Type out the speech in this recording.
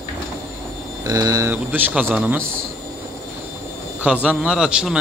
Bu dış kazanımız. Kazanlar açılmayan.